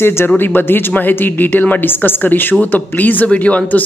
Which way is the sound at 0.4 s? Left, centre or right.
Left.